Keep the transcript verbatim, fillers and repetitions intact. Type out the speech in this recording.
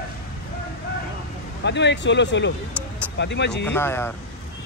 फातिमा, एक solo solo Fatima जी. रुकना यार.